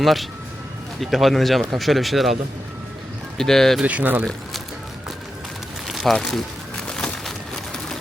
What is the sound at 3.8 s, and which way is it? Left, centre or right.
Speech, centre.